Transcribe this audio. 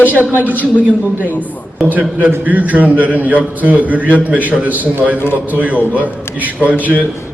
Yaşatmak için bugün buradayız. Antepler Büyük Önder'in yaktığı hürriyet meşalesinin aydınlattığı yolda işgalci